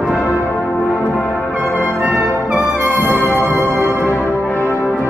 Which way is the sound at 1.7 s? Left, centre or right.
Left.